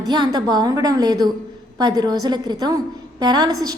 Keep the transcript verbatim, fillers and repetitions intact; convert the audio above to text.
మధ్య అంత బావుండడం లేదు. పది రోజుల క్రితం పెరాలసిస్.